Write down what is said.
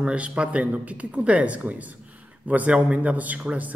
Batendo. O que que acontece com isso? Você aumenta a circulação.